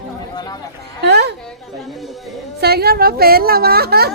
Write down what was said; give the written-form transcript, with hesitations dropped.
ฮะ ใส่เงินบ่เป็น ใส่เงินบ่เป็นละวะ